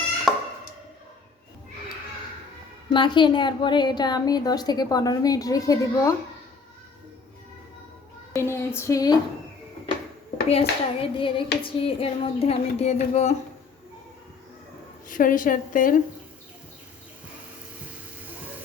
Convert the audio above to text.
মাখিয়ে নেওয়ার পরে এটা আমি 10 থেকে 15 মিনিট রেখে দিব। নিয়েছি, পেঁয়াজটা আগে দিয়ে রেখেছি, এর মধ্যে আমি দিয়ে দেব সরিষার তেল।